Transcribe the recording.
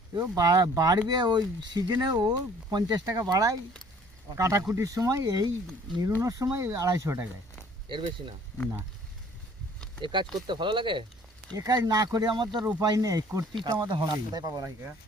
ও বাড়বে ওই সিজনে, ও 50 টাকা বাড়ায় কাটাকুটির সময়, এই নিরুনোর সময় 250 টাকায়। এর বেশি না? না। এ কাজ করতে ভালো লাগে? এ কাজ না করে আমার তো আর উপায় নেই, করতেই তো আমাদের হবেই। পাবো না।